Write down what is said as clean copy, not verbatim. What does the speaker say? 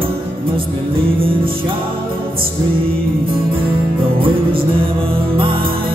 Must be leaving Charlotte Street, though it was never my.